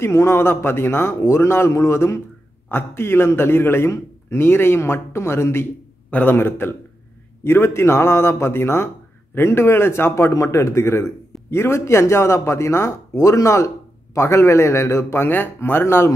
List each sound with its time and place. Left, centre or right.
0.0 s a man's voice: left
6.0 s a man's voice: left
6.3 s a man's voice: left
10.3 s a man's voice: left